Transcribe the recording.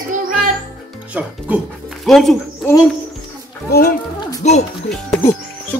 Go run. Chalo, go. Go home, Sue. Go home. Go home. Go. Go. Go. So.